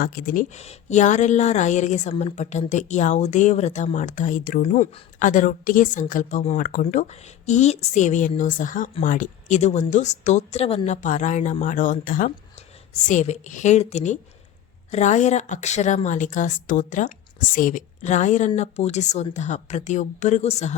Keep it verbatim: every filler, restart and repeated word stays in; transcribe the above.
ಹಾಕಿದ್ದೀನಿ. ಯಾರೆಲ್ಲ ರಾಯರಿಗೆ ಸಂಬಂಧಪಟ್ಟಂತೆ ಯಾವುದೇ ವ್ರತ ಮಾಡ್ತಾ ಇದ್ರೂ ಅದರೊಟ್ಟಿಗೆ ಸಂಕಲ್ಪ ಮಾಡಿಕೊಂಡು ಈ ಸೇವೆಯನ್ನು ಸಹ ಮಾಡಿ. ಇದು ಒಂದು ಸ್ತೋತ್ರವನ್ನು ಪಾರಾಯಣ ಮಾಡುವಂತಹ ಸೇವೆ ಹೇಳ್ತೀನಿ. ರಾಯರ ಅಕ್ಷರ ಮಾಲಿಕಾ ಸ್ತೋತ್ರ ಸೇವೆ. ರಾಯರನ್ನು ಪೂಜಿಸುವಂತಹ ಪ್ರತಿಯೊಬ್ಬರಿಗೂ ಸಹ.